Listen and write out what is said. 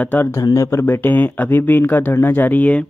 लगातार धरने पर बैठे हैं। अभी भी इनका धरना जारी है।